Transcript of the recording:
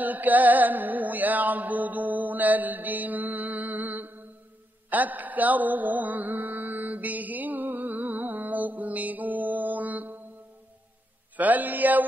كانوا يعبدون الجن أكثرهم بهم مؤمنون. فاليوم.